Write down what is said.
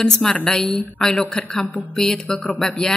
ស្មារតីឲ្យលោកខិតខំពុះពារធ្វើគ្រប់បែបយ៉ាង។